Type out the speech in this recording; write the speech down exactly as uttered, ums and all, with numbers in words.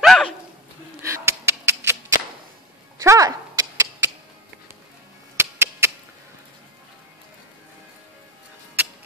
Trot.